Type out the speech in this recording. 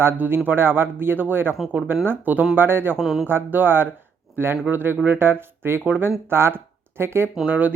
তার দুদিন পরে আবার দিয়ে দেবো, এরকম করবেন না। প্রথমবারে যখন অনুখাদ্য আর plant growth regulator spray করবেন, তার থেকে 15 দিন।